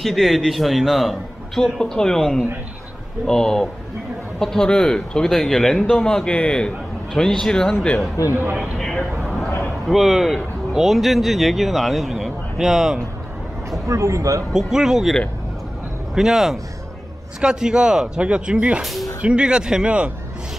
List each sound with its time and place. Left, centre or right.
0.0 s a man's voice: centre
8.2 s speech: left
8.7 s a sound: centre
9.8 s speech: centre
13.7 s speech: right
14.5 s speech: centre
16.2 s speech: centre
18.8 s a man's voice: centre
19.2 s speech: centre